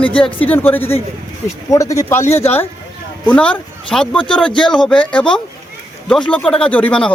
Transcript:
নিজে অ্যাক্সিডেন্ট করে যদি স্পটে থেকে পালিয়ে যায়, ওনার 7 বছরের জেল হবে এবং 10 লক্ষ টাকা জরিমানা হবে।